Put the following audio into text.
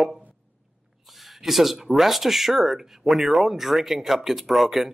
He says, rest assured, when your own drinking cup gets broken,